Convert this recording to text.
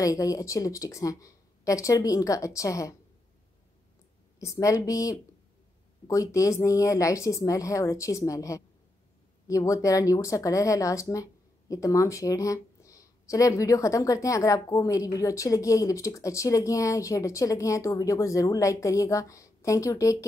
लगेगा। ये अच्छे लिपस्टिक्स हैं, टेक्सचर भी इनका अच्छा है, स्मेल भी कोई तेज़ नहीं है, लाइट सी स्मेल है और अच्छी स्मेल है। ये बहुत प्यारा न्यूड सा कलर है लास्ट में। ये तमाम शेड हैं। चलिए अब वीडियो ख़त्म करते हैं। अगर आपको मेरी वीडियो अच्छी लगी है, ये लिपस्टिक्स अच्छी लगी हैं, शेड अच्छे लगे हैं तो वीडियो को ज़रूर लाइक करिएगा। Thank you, take care.